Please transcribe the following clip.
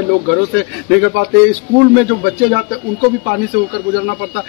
लोग घरों से नहीं कर पाते, स्कूल में जो बच्चे जाते हैं उनको भी पानी से होकर गुजरना पड़ता।